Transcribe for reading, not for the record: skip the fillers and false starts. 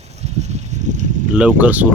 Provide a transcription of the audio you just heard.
लवकर सुरू.